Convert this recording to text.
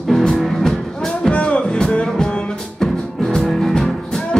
I love you, little woman. I